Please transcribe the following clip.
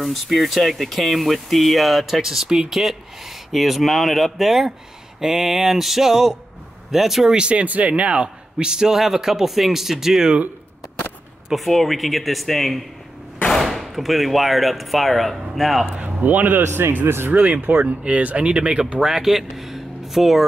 From Speartek that came with the Texas Speed Kit is mounted up there. And so that's where we stand today. Now, we still have a couple things to do before we can get this thing completely wired up to fire up. Now, one of those things, and this is really important, is I need to make a bracket for